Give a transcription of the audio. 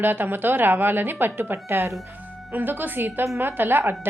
తమతో రావాలని పట్టుపట్టారు. అందుకు సీతమ్మ తల అడ్డం.